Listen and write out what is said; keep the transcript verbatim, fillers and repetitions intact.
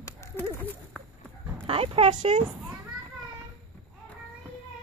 Hi, Precious.